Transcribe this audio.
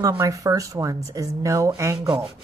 On my first ones is no angle.